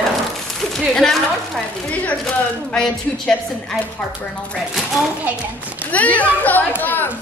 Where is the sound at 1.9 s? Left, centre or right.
Left.